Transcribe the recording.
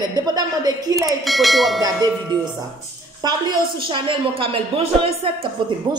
Depandamman de kilè e ki kote w ap gade videyo sa. Pa bliye w sou chanèl Mon Kamèl Bon Jan Resèt k ap pote bon.